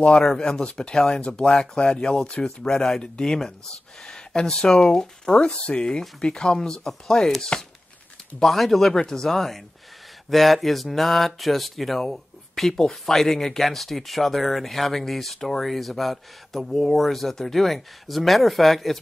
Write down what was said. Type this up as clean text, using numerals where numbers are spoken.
Slaughter of endless battalions of black-clad, yellow-toothed, red-eyed demons. And so Earthsea becomes a place, by deliberate design, that is not just, you know, people fighting against each other and having these stories about the wars that they're doing. As a matter of fact, it's